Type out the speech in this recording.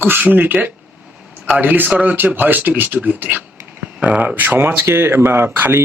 21 মিনিটের, আর রিলিজ করা হচ্ছে ভয়েসটেক স্টুডিওতে। সমাজকে খালি।